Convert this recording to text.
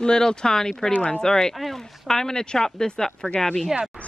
Little tiny pretty ones. All right. I almost I'm going to chop this up for Gabby. Yeah.